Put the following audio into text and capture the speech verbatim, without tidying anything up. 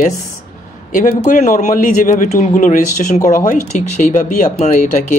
S. এভাবে করে normally যেভাবে টুলগুলো রেজিস্ট্রেশন করা হয়, ঠিক সেইভাবেই আপনারা এটাকে।